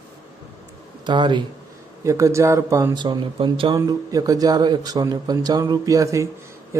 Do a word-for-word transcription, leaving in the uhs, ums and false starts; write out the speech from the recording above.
ધારી એક હજાર પાંચસો ને પંચાવન એક હજાર એકસો ને પંચાવન રૂપિયાથી.